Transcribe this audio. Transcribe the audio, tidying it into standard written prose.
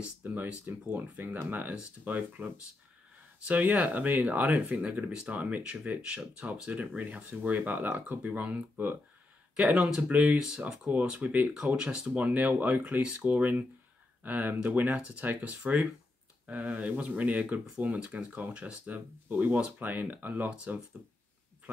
The most important thing that matters to both clubs. So yeah, I mean, I don't think they're going to be starting Mitrovic up top, so I don't really have to worry about that. I could be wrong, but getting on to Blues, of course, we beat Colchester 1-0, Oakley scoring the winner to take us through. It wasn't really a good performance against Colchester, but we was playing a lot of the